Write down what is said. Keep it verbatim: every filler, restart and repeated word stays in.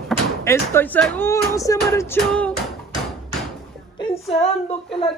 Estoy seguro se marchó pensando que la